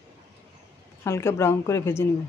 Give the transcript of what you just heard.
হালকা ব্রাউন করে ভেজে নেব।